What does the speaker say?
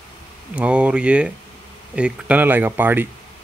और ये एक टनल आएगा पहाड़ी।